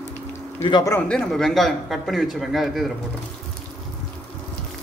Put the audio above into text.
இதுக்கப்புறம் வந்து நம்ம வெங்காயம் கட் பண்ணி வச்ச வெங்காயத்தை இதில் போட்டுருவோம்.